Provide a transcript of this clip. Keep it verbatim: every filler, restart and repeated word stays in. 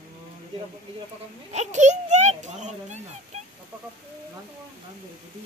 Eh, kinjek.